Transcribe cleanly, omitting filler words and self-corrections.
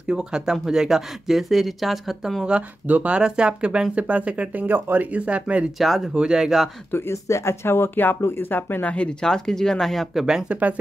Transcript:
कि वो ख़त्म हो जाएगा। जैसे ही रिचार्ज ख़त्म होगा दोबारा से आपके बैंक से पैसे कटेंगे और इस ऐप में रिचार्ज हो जाएगा। तो इससे अच्छा हुआ कि आप लोग इस ऐप में ना ही रिचार्ज कीजिएगा ना ही आपके बैंक से पैसे।